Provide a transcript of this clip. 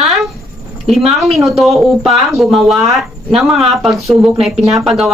5 minuto upang gumawa ng mga pagsubok na ipinapagawa.